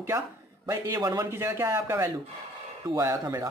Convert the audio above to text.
क्या भाई A11 की जगह क्या है आपका वैल्यू 2 आया था मेरा।